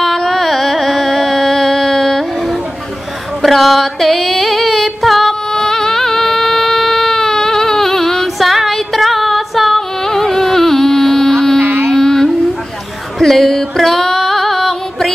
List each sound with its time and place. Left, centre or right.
0.0 s carnatic music: centre
3.4 s music: centre
11.6 s a sound: right
11.9 s music: centre